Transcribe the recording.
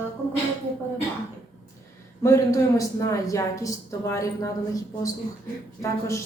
Конкурентні переваги. Ми орієнтуємось на якість товарів, наданих і послуг, також.